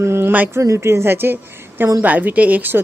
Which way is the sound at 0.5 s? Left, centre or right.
Right.